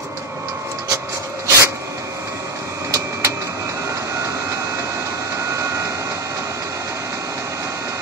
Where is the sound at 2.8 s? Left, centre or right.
Right.